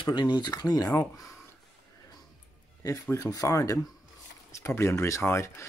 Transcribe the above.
Desperately needs a clean out. If we can find him. It's probably under his hide.